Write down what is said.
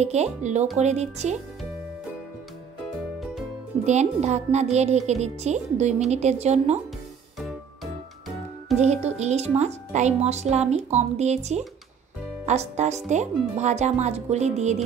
থেকে লো করে দিচ্ছি। দেন ঢাকনা দিয়ে ঢেকে দিচ্ছি 2 মিনিটের জন্য। যেহেতু ইলিশ মাছ তাই মশলা আমি কম দিয়েছি। আস্তে আস্তে ভাজা মাছগুলি দিয়ে।